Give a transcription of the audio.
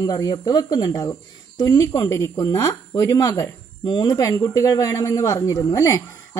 കറിയൊക്കെ വെക്കുന്നുണ്ടാകും. തുന്നിക്കൊണ്ടിരിക്കുന്ന ഒരു മകൾ. 3 പെൺകുട്ടികൾ വേണമെന്ന് പറഞ്ഞിരുന്നു അല്ലേ?